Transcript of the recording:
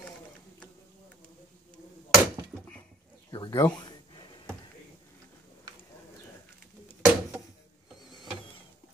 Here we go.